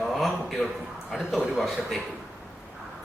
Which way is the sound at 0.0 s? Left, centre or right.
Centre.